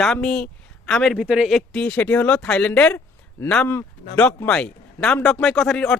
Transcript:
দামি আমের ভিতরে একটি, সেটি হলো থাইল্যান্ডের নাম ডকমাই। নাম ডকমাই কথাটির অর্থ।